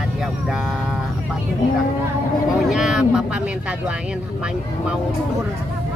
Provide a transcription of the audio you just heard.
Dia udah apa tuh, udah maunya Bapak minta doain mau tur.